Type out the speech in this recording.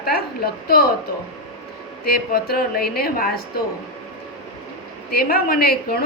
લખતો હતો. તે પત્ર લઈને વાંચતો. તેમાં મને ઘણો.